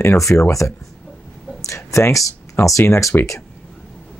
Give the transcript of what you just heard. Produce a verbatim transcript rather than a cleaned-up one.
Interfere with it. Thanks, and I'll see you next week.